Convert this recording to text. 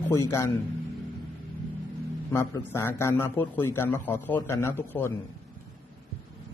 คุยกัน มาปรึกษากันมาพูดคุยกันมาขอโทษกันนะทุกคน